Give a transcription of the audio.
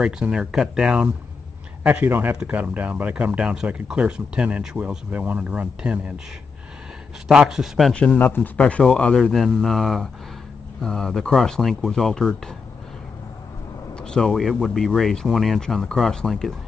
Brakes in there cut down. Actually, you don't have to cut them down, but I cut them down so I could clear some 10-inch wheels if I wanted to run 10-inch. Stock suspension, nothing special other than the crosslink was altered, so it would be raised 1 inch on the crosslink.